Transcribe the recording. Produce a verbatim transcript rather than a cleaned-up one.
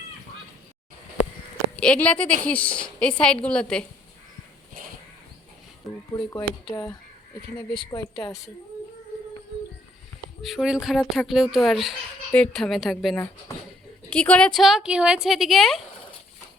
এগুলাতে দেখিস, এই সাইডগুলোতে। উপরে কয়েকটা, এখানে বেশ কয়েকটা আছে। শরীর খারাপ থাকলেও তো আর পেট থামে থাকবে না। কি করেছো? কি হয়েছে এদিকে?